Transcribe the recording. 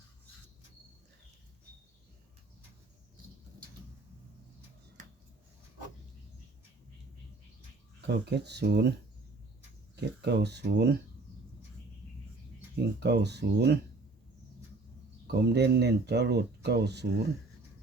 970 790 วิ่ง 90 กลมเด่นเน้นเจาะรูด 90